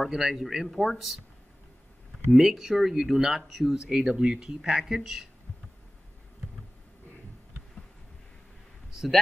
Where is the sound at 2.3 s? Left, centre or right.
Centre.